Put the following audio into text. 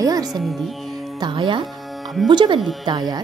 தாயார் சந்நிதி, தாயார் அம்புஜவல்லி தாயார்.